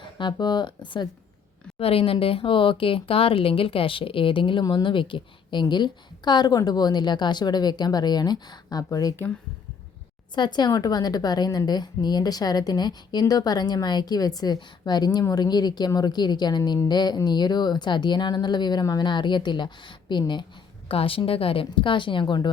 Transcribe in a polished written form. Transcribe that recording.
അപ്പോൾ പറയുന്നുണ്ട്, ഓ okay, കാറില്ലെങ്കിൽ cash ഏതെങ്കിലും ഒന്ന് വെക്ക്, എങ്കിൽ കാറ് കൊണ്ടുപോകുന്നില്ല, കാശ് ഇവിടെ വെക്കാൻ പറയുകയാണ്. അപ്പോഴേക്കും സച്ചി അങ്ങോട്ട് വന്നിട്ട് പറയുന്നുണ്ട്, നീ എന്റെ ശരത്തിനെ എന്തോ പറഞ്ഞ് മയക്കി വെച്ച് വരിഞ്ഞ് മുറുക്കിയിരിക്കുകയാണ്. നീയൊരു ചതിയനാണെന്നുള്ള വിവരം അവനെ അറിയത്തില്ല. പിന്നെ കാശിന്റെ കാര്യം, കാശ് ഞാൻ കൊണ്ടുവന്നു.